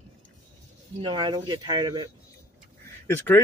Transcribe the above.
No, I don't get tired of it. It's crazy.